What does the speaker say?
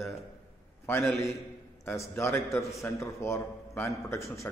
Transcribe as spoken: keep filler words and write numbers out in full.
Finally, as Director, Center for Plant Protection.